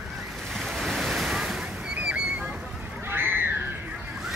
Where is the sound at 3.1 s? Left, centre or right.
Right.